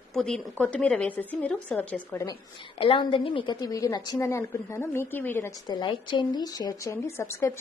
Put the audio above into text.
కొత్తిమీర వేసేసి మీరు సర్వ్ చేసుకోవడమే. ఎలా ఉందండి? మీకైతే ఈ వీడియో నచ్చిందని అనుకుంటున్నాను. మీకు ఈ వీడియో నచ్చితే లైక్ చేయండి, షేర్ చేయండి, సబ్స్క్రైబ్.